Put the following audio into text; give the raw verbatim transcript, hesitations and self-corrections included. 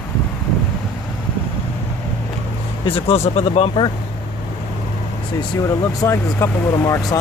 Here's a close-up of the bumper. So you see what it looks like. There's a couple little marks on